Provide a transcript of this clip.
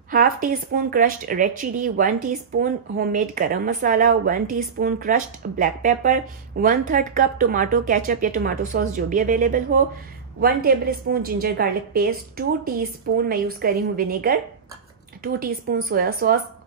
Half teaspoon crushed red chilli, 1 teaspoon homemade garam masala, 1 teaspoon crushed black pepper, 1/3 cup tomato ketchup या tomato sauce जो भी available हो, 1 tablespoon ginger garlic paste, 2 teaspoon मैं use कर रही हूँ vinegar, 2 teaspoon soya sauce.